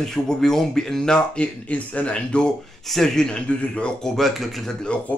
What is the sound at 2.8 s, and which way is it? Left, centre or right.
Speech, centre.